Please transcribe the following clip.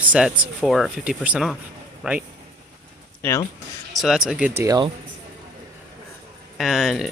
Sets for 50% off, right? You know? So that's a good deal. And